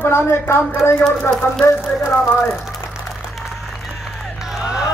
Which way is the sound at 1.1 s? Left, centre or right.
Centre.